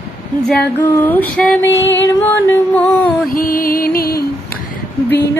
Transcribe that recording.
জাগো শ্যামের মন মোহিনী।